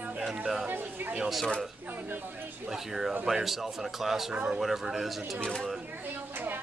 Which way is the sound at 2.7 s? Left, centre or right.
Centre.